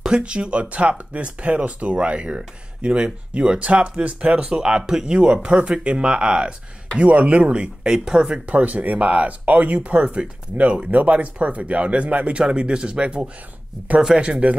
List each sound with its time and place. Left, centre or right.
0.1 s speech: right
5.1 s speech: right
7.0 s speech: right
7.8 s speech: centre
8.5 s speech: right